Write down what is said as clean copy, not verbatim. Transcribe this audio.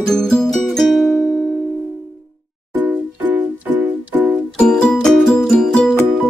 (no speech)